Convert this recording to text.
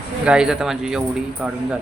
Guys, आता माझी एवढी काढून झाली.